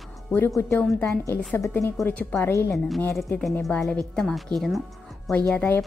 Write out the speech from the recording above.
ഒരു കുറ്റവും താൻ എലിസബത്തിനെക്കുറിച്ച് പറയില്ലെന്ന് നേരത്തെ തന്നെ ബാല വ്യക്തമാക്കിയിരുന്നു. വയ്യാതായ.